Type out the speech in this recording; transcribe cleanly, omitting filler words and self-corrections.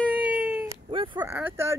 Wherefore art thou